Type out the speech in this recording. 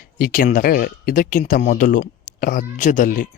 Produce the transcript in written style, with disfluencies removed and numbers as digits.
ಏಕೆಂದರೆ ಇದಕ್ಕಿಂತ ಮೊದಲು ರಾಜ್ಯದಲ್ಲಿ.